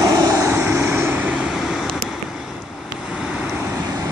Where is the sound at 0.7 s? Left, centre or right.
Right.